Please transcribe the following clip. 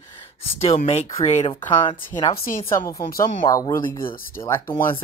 still make creative content. I've seen some of them. Some of them are really good still. Like the ones